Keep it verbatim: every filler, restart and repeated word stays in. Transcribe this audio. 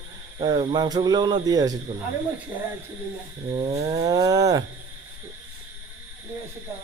আহ, মাংসগুলোও না দিয়ে আসিস কোনো। আরে মই খেয়ে ছিল না। আহ, নিয়ে এসে।